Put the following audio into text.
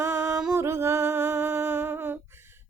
முருகா.